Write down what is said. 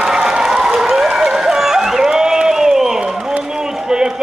Браво! Монучко, яка